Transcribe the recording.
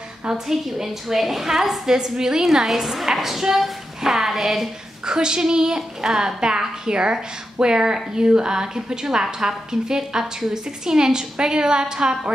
I'll take you into it. It has this really nice extra padded cushiony back here where you can put your laptop. It can fit up to a 16-inch regular laptop or